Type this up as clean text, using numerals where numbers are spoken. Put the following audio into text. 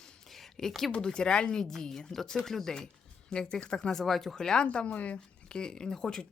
Які будуть реальні дії до цих людей, яких так називають ухилянтами, які не хочуть.